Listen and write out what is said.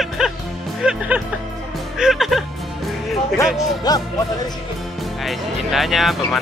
Guys, indahnya pemandangan.